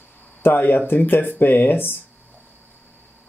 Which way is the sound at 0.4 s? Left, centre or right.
Left.